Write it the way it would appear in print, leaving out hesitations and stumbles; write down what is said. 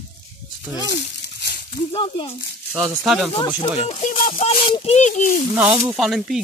Co to jest? Widzowie. No, zostawiam to, bo się boję. Był chyba fanem Piggy. No, był fanem Piggy.